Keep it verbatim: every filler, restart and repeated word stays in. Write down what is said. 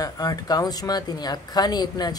આઠ કૌંસમાં તેની આખાની એકના.